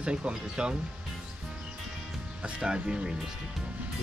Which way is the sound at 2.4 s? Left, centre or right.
Centre.